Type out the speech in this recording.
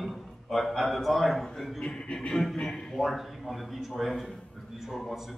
But at the time, we couldn't do warranty on the Detroit engine because Detroit wants to.